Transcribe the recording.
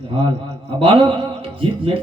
હાલ આ બાળક જીત.